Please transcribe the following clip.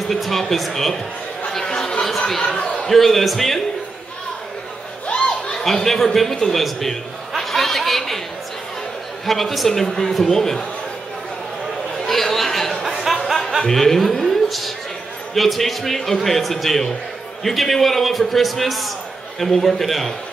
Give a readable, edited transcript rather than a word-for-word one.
The top is up. Yeah, because I'm a lesbian. You're a lesbian? I've never been with a lesbian. I've been with a gay man. So. How about this? I've never been with a woman. Yeah, oh, I have. Bitch. You'll teach me? Okay, it's a deal. You give me what I want for Christmas, and we'll work it out.